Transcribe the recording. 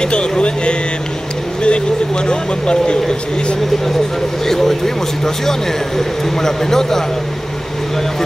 Rubén, Rubio dijo que jugaron un buen partido, ¿coincidís? Sí, porque tuvimos situaciones, tuvimos la pelota.